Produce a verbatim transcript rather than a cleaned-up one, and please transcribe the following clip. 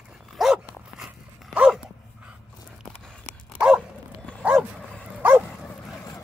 (no speech)